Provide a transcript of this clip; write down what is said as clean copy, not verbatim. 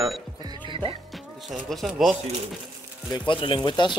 ¿480? ¿Esas dos cosas? ¿Vos? Sí, de 4 lengüetazos.